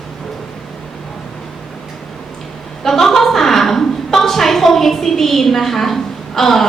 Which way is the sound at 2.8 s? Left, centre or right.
Centre.